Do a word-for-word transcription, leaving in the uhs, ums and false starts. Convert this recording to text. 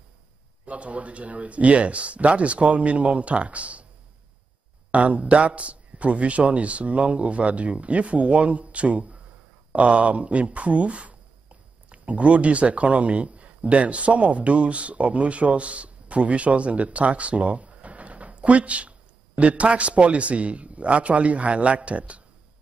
Not on what they generate. Yes, that is called minimum tax. And that provision is long overdue. If we want to um, improve, grow this economy, then some of those obnoxious provisions in the tax law, which the tax policy actually highlighted.